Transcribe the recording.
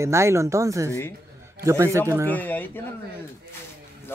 Nylon entonces. Sí. Yo pensé que no. Ahí tienen.